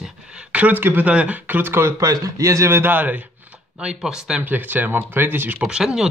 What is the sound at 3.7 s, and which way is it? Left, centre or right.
Speech, centre.